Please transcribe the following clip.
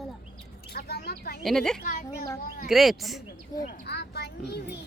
என்னது? கிரேப்ஸ்.